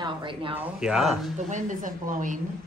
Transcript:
Out right now. Yeah. The wind isn't blowing.